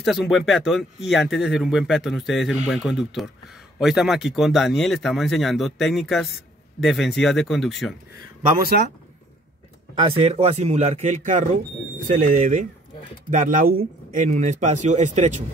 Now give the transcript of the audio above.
Es un buen peatón y antes de ser un buen peatón usted debe ser un buen conductor. Hoy estamos aquí con Daniel, estamos enseñando técnicas defensivas de conducción. Vamos a hacer o a simular que el carro se le debe dar la U en un espacio estrecho.